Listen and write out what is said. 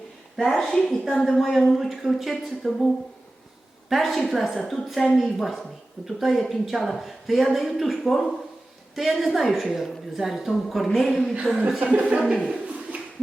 Перший, і там, де моя внучка вчиться, то був перший клас, а тут семий і восьмий. От тут я кінчала, то я даю ту школу, то я не знаю, що я роблю зараз, тому Корнелію, тому всім, хто не є.